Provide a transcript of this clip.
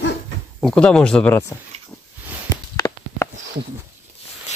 Ну куда можно забраться?